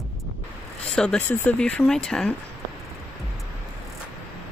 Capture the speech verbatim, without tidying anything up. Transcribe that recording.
So this is the view from my tent.